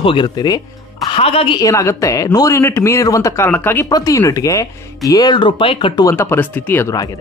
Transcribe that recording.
ಹೋಗಿರ್ತೀರಿ. ಹಾಗಾಗಿ ಏನಾಗುತ್ತೆ, 100 ಯೂನಿಟ್ ಮೀರಿರುವಂಥ ಕಾರಣಕ್ಕಾಗಿ ಪ್ರತಿ ಯೂನಿಟ್ಗೆ 7 ರೂಪಾಯಿ ಕಟ್ಟುವಂಥ ಪರಿಸ್ಥಿತಿ ಎದುರಾಗಿದೆ.